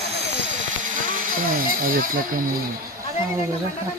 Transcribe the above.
అది ఎట్లా? అవు కదా.